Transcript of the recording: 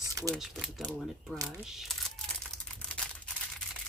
Squish, there's a double-ended brush.